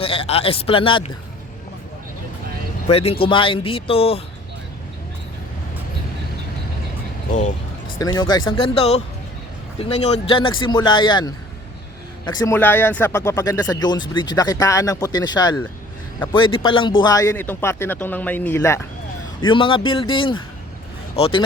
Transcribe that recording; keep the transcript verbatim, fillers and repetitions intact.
Eh, ah, Esplanade. Pwedeng kumain dito. Oh, tapos tingnan nyo guys, ang ganda oh. Tingnan nyo, dyan nagsimula yan. Nagsimula yan sa pagpapaganda sa Jones Bridge. Nakitaan ng potensyal na pwede palang buhayin itong parte na itong ng Maynila. Yung mga building, oh, tingnan.